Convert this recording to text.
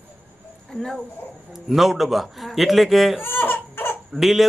9. 9 ડબ્બા, એટલે કે ડિલિવરી.